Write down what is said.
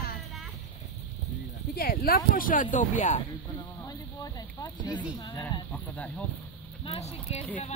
Figyelj, laposat dobjál! Mondjuk volt egy pacsi, már Gyere, akadály, hopp. Másik kézben.